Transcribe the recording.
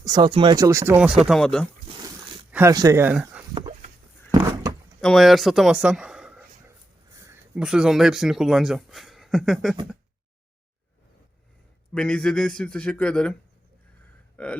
Satmaya çalıştım ama satamadım. Her şey yani. Ama eğer satamazsam bu sezonda hepsini kullanacağım. Beni izlediğiniz için teşekkür ederim.